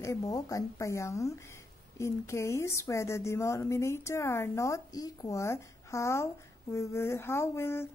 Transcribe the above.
Emaw kan paih ang? In case where the denominator are not equal, how will